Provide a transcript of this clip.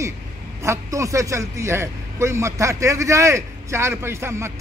भक्तों से चलती है। कोई मत्था टेक जाए, चार पैसा मत्था।